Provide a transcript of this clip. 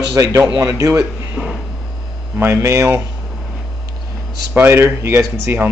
Much as I don't want to do it, my male spider, you guys can see how